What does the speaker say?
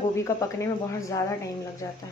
गोभी का पकने में बहुत ज़्यादा टाइम लग जाता है।